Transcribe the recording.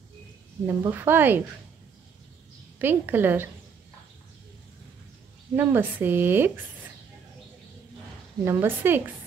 Number 5, pink color. Number 6, number 6.